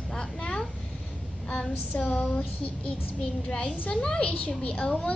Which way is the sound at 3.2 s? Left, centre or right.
Left.